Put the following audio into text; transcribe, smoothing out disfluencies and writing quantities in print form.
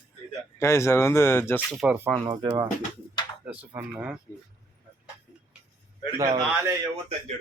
Guys, அது வந்து just for fun, ஓகேவா? Just fun. 4.75.